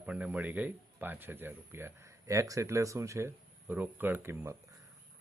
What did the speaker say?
આપણને મળી ગઈ 5,000 રૂપિયા. એક્સ એટલે શું છે? રોકડ કિંમત.